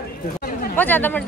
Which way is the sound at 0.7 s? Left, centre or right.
Centre.